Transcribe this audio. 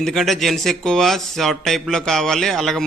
ఎందుకంటే జెంట్స్ ఎక్కువ short type లో కావాలి. అలాగే.